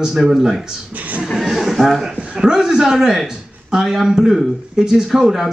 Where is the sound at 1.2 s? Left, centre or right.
Centre.